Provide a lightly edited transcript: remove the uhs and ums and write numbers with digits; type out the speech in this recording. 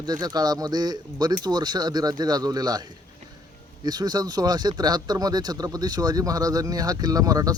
राज्याच्या काळामध्ये बरीच वर्ष अधिराज्य गाजवलेलं आहे. इसवी सन 1673मध्ये छत्रपती शिवाजी महाराजांनी हा किल्ला मराठा.